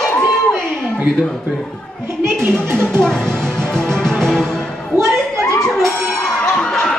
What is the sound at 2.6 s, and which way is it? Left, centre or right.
Speech, right.